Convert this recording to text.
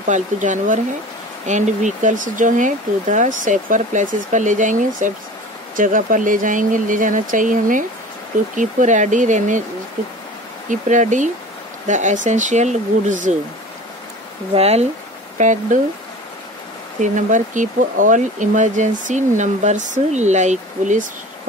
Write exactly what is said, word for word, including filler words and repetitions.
पालतू जानवर हैं, एंड व्हीकल्स जो हैं to the safer places पर ले जाएंगे, सेफ जगह पर ले जाएंगे, ले जाना चाहिए हमें। To keep ready रहने to keep ready the essential goods well packed. Three number, keep all emergency numbers like police.